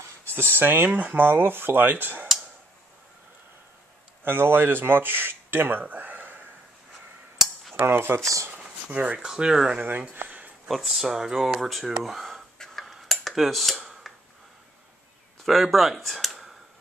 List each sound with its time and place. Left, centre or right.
0.3 s speech: right
4.2 s speech: right
7.7 s cutlery: right
9.2 s speech: centre
9.8 s speech: right
10.7 s speech: centre
12.5 s a sound: centre
12.8 s cutlery: centre
13.7 s a sound: centre
15.4 s speech: centre